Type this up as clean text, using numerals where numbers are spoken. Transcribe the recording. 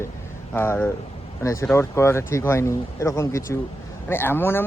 আর মানে সেটা ওর করাটা ঠিক হয়নি, এরকম কিছু, মানে এমন এমন।